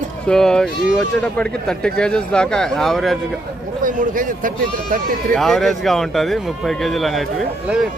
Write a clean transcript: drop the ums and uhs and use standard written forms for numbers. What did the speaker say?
So ఇవి వచ్చేటప్పటికి 30 kgs దాకా యావరేజ్గా 33 కేజీ, 33. యావరేజ్గా ఉంటుంది 30 కేజీలు అనేటివి.